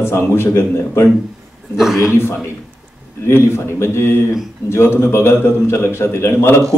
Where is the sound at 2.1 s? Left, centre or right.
Left.